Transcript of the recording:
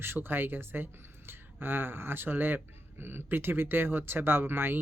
শুকাই গেছে। আসলে পৃথিবীতে হচ্ছে বাবা মাই।